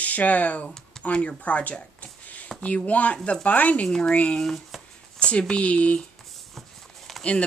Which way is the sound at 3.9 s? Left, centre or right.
Centre.